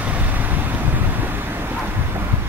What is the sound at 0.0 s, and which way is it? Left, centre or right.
Vehicle, right.